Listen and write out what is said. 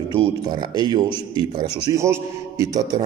Virtud para ellos y para sus hijos, y.